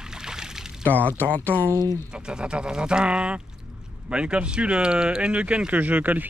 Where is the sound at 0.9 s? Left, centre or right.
Left.